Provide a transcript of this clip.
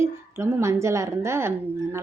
ரொம்ப மஞ்சளாக இருந்தால்.